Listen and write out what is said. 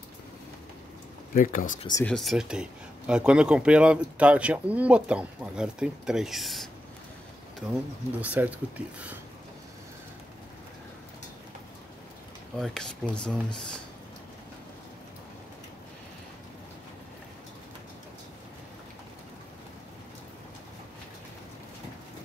Percalço, se acertei. Quando eu comprei ela tinha um botão, agora tem três. Então deu certo com o tiro. Olha que explosão isso.